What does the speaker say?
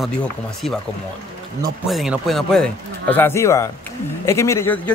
Nos dijo como así va, como no pueden, no pueden, no pueden. O sea, así va. Es que mire, yo